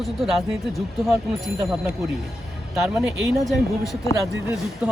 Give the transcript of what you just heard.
পর্যন্ত রাজনীতিতে যুক্ত হওয়ার কোনো চিন্তা ভাবনা করিনি। তার মানে এই না যে আমি ভবিষ্যতে রাজনীতিতে যুক্ত।